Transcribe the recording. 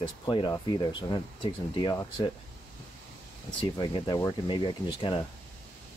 This plate off either, so I'm going to take some deoxit and see if I can get that working. Maybe I can just kind of